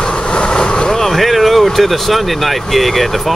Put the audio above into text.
Well, I'm headed over to the Sunday night gig at the